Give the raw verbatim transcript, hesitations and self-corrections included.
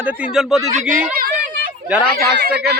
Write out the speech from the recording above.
আমাদের তিনজন প্রতিযোগী যারা ফার্স্ট, সেকেন্ড।